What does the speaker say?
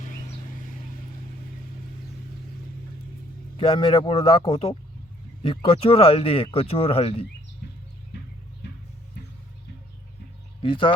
कॅमेऱ्यापुढे दाखवतो. ही कचूर हळदी आहे, कचूर हळदी. हिचा.